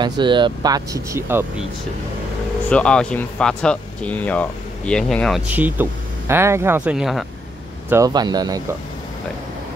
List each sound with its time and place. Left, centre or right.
0.0 s speech: centre
2.7 s speech: centre
7.9 s speech: centre